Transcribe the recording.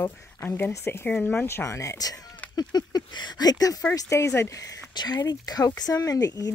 I'm going to sit here and munch on it. Like the first days I'd try to coax them into eating.